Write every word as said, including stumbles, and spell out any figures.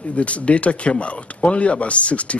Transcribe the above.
The data came out, only about sixty.